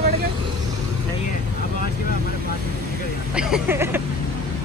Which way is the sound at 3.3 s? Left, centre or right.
Centre.